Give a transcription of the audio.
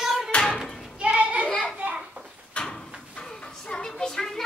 Gelin hadi. Şimdi.